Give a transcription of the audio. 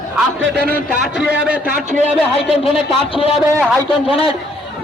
আস্তে টেনুন, তার ছিঁড়ে যাবে, তার ছিঁড়ে যাবে, হাই টেনশনে তার ছিঁড়ে যাবে, হাই টেনশনের।